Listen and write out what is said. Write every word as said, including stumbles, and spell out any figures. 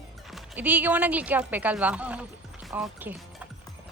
ಇದು ಈಗ ಒಣಗ್ಲಿಕ್ಕೆ ಹಾಕ್ಬೇಕಲ್ವಾ? ಓಕೆ.